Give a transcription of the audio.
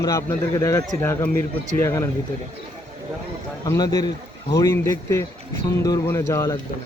আমরা আপনাদেরকে দেখাচ্ছি ঢাকা মিরপুর চিড়িয়াখানার ভিতরে। আপনাদের হরিণ দেখতে সুন্দরবনে যাওয়া লাগবে না।